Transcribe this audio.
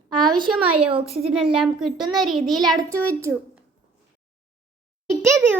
ആവശ്യമായ ഓക്സിജനെല്ലാം കിട്ടുന്ന രീതിയിൽ അടച്ചുവെച്ചു. പിറ്റേ.